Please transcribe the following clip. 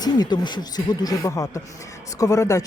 Ціні, тому що всього дуже багато. Сковорода.